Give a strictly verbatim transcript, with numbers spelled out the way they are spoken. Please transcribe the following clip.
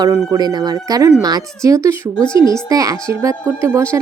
বরণ করে নেওয়ার, কারণ মাছ যেহেতু শুভ জিনিস, তাই আশীর্বাদ করতে বসার।